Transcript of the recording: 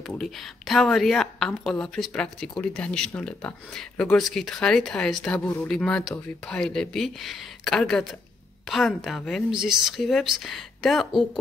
მთავარია ამ ყველაფრის პრაქტიკული დანიშნულება. როგორც გითხარით, აი ეს დაბურული მატოვი ფაილები კარგად ფანტავენ მზის სხივებს და უკვე.